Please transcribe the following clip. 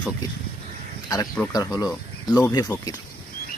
ফকির, আরেক প্রকার হলো লোভে ফকির।